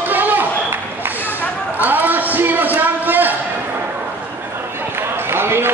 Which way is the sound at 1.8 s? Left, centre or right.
Right.